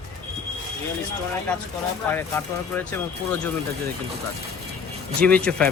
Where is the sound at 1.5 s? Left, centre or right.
Centre.